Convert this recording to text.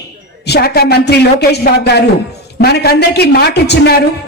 శాఖ మంత్రి లోకేష్ బాబు గారు మనకందరికీ మాట ఇచ్చున్నారు.